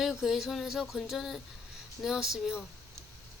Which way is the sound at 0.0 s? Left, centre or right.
Centre.